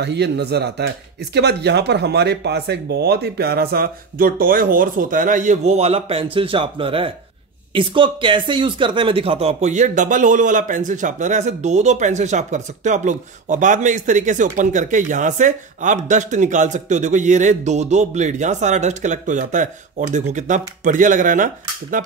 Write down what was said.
ही ये नजर आता है। इसके बाद यहाँ पर हमारे पास एक बहुत ही प्यारा सा जो टॉय हॉर्स होता है ना, ये वो वाला पेंसिल शार्पनर है। इसको कैसे यूज करते हैं मैं दिखाता हूं आपको। ये डबल होल वाला पेंसिल शार्पनर है, ऐसे दो दो पेंसिल शार्प कर सकते हो आप लोग। और बाद में इस तरीके से ओपन करके यहां से आप डस्ट निकाल सकते हो। देखो ये रहे दो दो ब्लेड, यहां सारा डस्ट कलेक्ट हो जाता है। और देखो कितना बढ़िया लग रहा है ना, कितना।